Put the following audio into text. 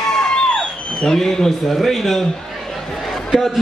Acá viene nuestra reina, Katy.